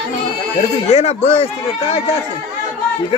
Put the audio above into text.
अरे तू ये ना बस तिकडे काय जास्त. इकडे.